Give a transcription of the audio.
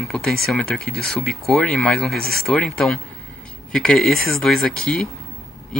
potenciômetro aqui de subcor e mais um resistor. Então fica esses dois aqui.